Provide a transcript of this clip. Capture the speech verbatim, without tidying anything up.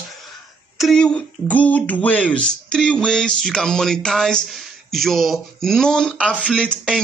Three good ways, three ways you can monetize your non-affiliate.